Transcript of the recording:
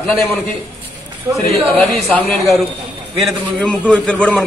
అట్లనే మనకి శ్రీ రవి సామినేని గారు, వీళ్ళ ముగ్గురు వ్యక్తులు కూడా మనకి.